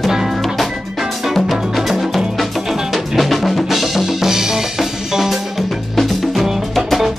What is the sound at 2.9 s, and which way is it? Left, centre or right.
Drum, centre.